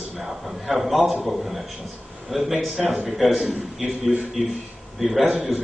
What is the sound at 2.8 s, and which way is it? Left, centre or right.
Speech, right.